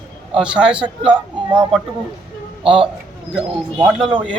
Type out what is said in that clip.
శాయశక్తుల మా పట్టుకు వార్డులలో ఏ.